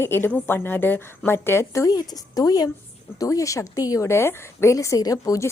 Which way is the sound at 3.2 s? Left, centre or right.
Left.